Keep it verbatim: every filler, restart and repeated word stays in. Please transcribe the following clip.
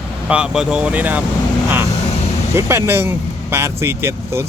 ก็เบอร์โทรนี้นะครับ อ่าศูนย์แปดหนึ่งแปดสี่เจ็ดศูนย์